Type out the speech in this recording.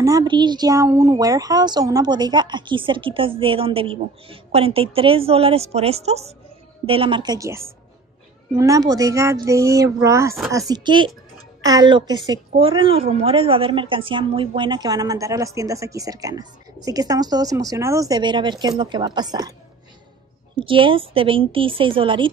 Van a abrir ya un warehouse o una bodega aquí cerquitas de donde vivo. $43 por estos de la marca Guess. Una bodega de Ross. Así que a lo que se corren los rumores va a haber mercancía muy buena que van a mandar a las tiendas aquí cercanas. Así que estamos todos emocionados de ver a ver qué es lo que va a pasar. Guess de $26.